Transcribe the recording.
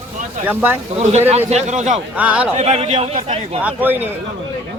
કેમ ભાઈ? કરો જાઓ. હા, હાલો. એ ભાઈ, વિડીયો ઉતારતા નહીં. હા, કોઈ નહીં.